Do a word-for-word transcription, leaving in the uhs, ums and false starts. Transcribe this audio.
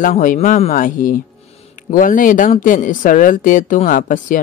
Lang hoi ma ma hi. Gol nei dang ten Israel te tunga pasian.